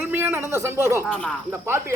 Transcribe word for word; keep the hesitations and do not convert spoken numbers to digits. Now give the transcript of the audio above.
உண்மையா நடந்த சம்பவம். ஆமா. இந்த பாட்டு.